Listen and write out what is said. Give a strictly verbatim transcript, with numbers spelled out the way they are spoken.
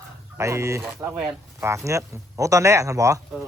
ไป ลักแวน ฝากเงินโอ้ตอนแรกกันบ่ เออ.